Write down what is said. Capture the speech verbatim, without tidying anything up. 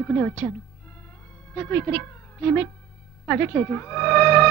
అనుకునే వచ్చాను. నాకు ఇక్కడి క్లైమేట్ పడట్లేదు.